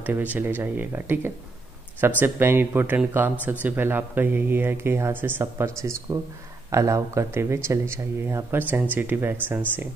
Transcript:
हुए चले जाइएगा, ठीक है। सबसे पहले इम्पोर्टेंट काम सबसे पहले आपका यही है कि यहाँ से सब परचेज को अलाउ करते हुए चले जाइए यहाँ पर सेंसिटिव एक्शन से।